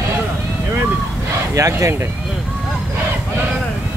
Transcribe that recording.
ఏమైంది? యాక్సిడెంట్.